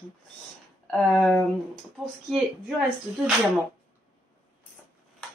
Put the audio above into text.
Pour ce qui est du reste de diamants,